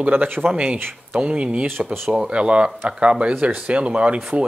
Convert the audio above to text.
Gradativamente. Então, no início, a pessoa ela acaba exercendo maior influência.